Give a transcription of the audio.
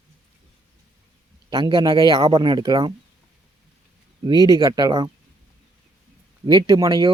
தங்க நகை ஆபரணம் எடுக்கலாம். வீடு கட்டலாம். வீட்டு மனையோ.